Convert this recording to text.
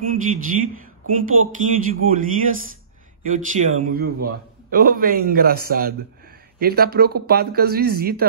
Com Didi, com um pouquinho de Golias. Eu te amo, viu, vó? Eu bem engraçado. Ele tá preocupado com as visitas.